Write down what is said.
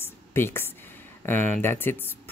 Pix. That's its.